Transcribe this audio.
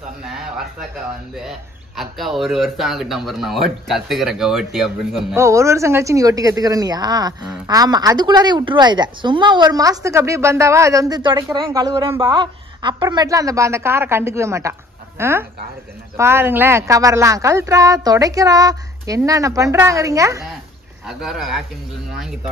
சொன்னேன் வருஷாக்கா வந்து அக்கா ஒரு வருஷம் ஆகட்டும் அப்புறம் நான் ஓட்டி கத்துக்கிறேன் ஓட்டி அப்படின்னு சொன்னேன். ஓ, ஒரு வருஷம் கழிச்சு நீ ஓட்டி கத்துக்கிறனியா? ஆமா, அதுக்குள்ளாரே விட்டுருவா இதை. சும்மா ஒரு மாசத்துக்கு அப்படியே பந்தாவா அதை வந்து துடைக்கிறேன் கழுவுறேன்பா, அப்புறமேட்டுல அந்த காரை கண்டுக்கவே மாட்டான். பாருங்களேன், கவர்லாம் கழட்டுறா, துடைக்கிறா, என்னென்ன பண்றாங்கறீங்க. அகாரா வேக்யூம் கிளீன் வாங்கி.